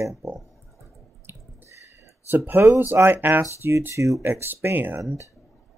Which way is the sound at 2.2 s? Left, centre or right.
Right.